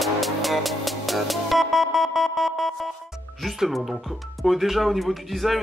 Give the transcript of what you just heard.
Justement, donc déjà au niveau du design,